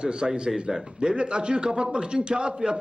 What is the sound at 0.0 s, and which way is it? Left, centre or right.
A woman's voice, right.